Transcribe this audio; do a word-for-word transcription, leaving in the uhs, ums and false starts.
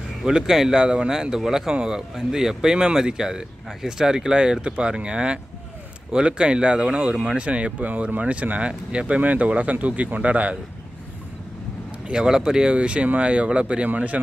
ஒழுக்கம் இல்லாதவனை இந்த உலகம் வந்து எப்பயுமே மதிக்காது. நான் ஹிஸ்டாரிக்கலாக எடுத்து பாருங்கள், ஒழுக்கம் இல்லாதவனை ஒரு மனுஷனை எப்போ ஒரு மனுஷனை எப்பயுமே இந்த உலகம் தூக்கி கொண்டாடாது. எவ்வளோ பெரிய விஷயமா எவ்வளோ பெரிய மனுஷன்.